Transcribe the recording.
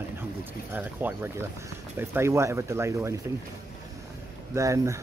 In Hungary, to be fair, they're quite regular. But if they were ever delayed or anything, then